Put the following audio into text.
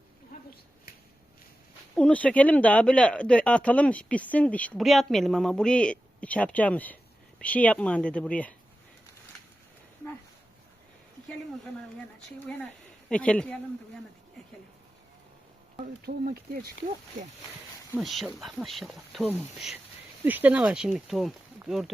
Onu sökelim daha böyle atalım pişsin. İşte buraya atmayalım ama buraya şey yapacağımız. Bir şey yapmayın dedi buraya. Dikelim o zaman o yana. Şey o yana. Ekelim. Ayıklayalım da o yana ekelim. Tohuma ihtiyaç yok ki. Maşallah maşallah tohum olmuş. 3 tane var şimdi tohum. Gördüm.